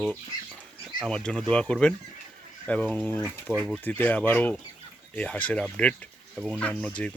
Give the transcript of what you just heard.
আমার জন্য দোয়া করবেন এবং পরবর্তীতে আবারও এই হাঁসের আপডেট এবং অন্যান্য যে।